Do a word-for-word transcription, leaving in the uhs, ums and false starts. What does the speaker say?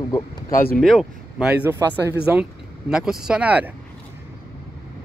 Caso meu, mas eu faço a revisão na concessionária.